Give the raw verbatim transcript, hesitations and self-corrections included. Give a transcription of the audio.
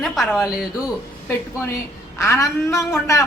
పర్వాలేదు, పెట్టుకొని ఆనందంగా ఉండ.